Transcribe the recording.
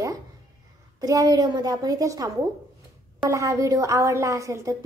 तर या व्हिडिओमध्ये आपण इथेच थांबू. मला हा व्हिडिओ आवडला असेल तर.